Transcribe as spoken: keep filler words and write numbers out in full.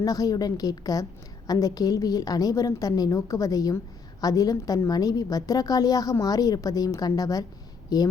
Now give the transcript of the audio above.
புன்னகையுடன் கேட்க, அந்த கேள்வியில் அனைவரும் தன்னை நோக்குவதையும் அதிலும் தன் மனைவி பத்திரகாளியாக மாறியிருப்பதையும் கண்டவர். ஏ.